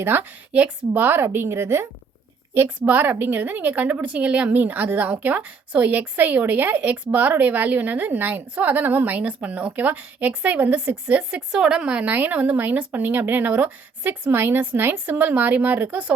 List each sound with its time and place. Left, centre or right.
0.0 s a woman's voice: right
2.6 s a woman's voice: right